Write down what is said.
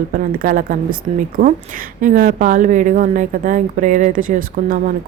అందుకే అలా కనిపిస్తుంది మీకు. ఇంకా పాలు వేడిగా ఉన్నాయి కదా, ఇంక ప్రేయర్ అయితే చేసుకుందాం.